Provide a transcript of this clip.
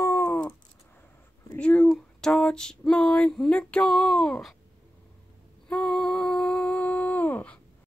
You touch my nigga. No.